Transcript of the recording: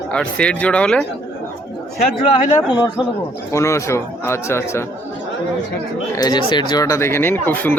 আর set জোড়া হলে? Set জোড়া হলে 1500 নেবো। 1500। আচ্ছা আচ্ছা, এই যে সেট জোড়াটা দেখে নিন, খুব সুন্দর।